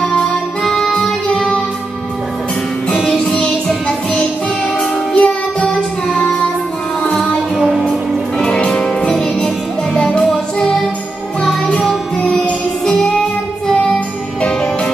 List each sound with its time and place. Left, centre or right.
0.7 s music: centre
2.9 s music: centre
5.1 s music: left
7.2 s music: centre
8.4 s music: centre
10.2 s music: centre
12.2 s music: left
13.9 s music: centre